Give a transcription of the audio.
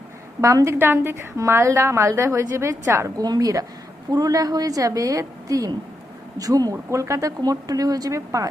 বাম দিক ডান দিক মালদা, মালদা হয়ে যাবে 4, গম্ভীরা। পুরুলিয়া হয়ে যাবে 3, ঝুমুর। কলকাতা কুমোরটুলি হয়ে যাবে 5।